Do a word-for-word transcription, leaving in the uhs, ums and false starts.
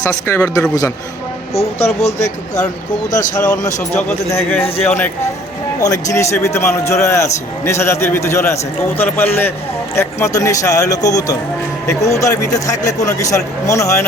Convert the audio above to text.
সাবস্ক্রাইবারদের বোঝান। কবুতর বলতে, কারণ কবুতর ছাড়া অন্য সব জগতে দেখা গেছে যে অনেক অনেক জিনিসের ভিতরে মানুষ জড়ায় আছে, নেশা জাতির ভিতরে জড়ায় আছে। কবুতর পারলে একমাত্র নেশা হলো কবুতর। এই কবুতরের ভিতরে থাকলে কোনো কিছু আর মনে হয় না।